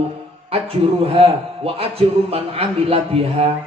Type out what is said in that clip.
Ajruha wa ajru man amila biha.